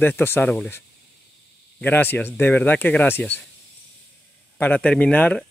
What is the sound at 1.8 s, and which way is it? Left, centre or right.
Speech, left.